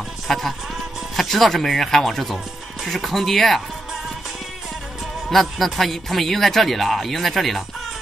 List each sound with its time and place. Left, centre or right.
0.3 s speech: centre
5.3 s speech: centre